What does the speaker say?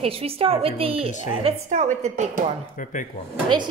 Okay, should we start with the? Let's start with the big one. The big one. This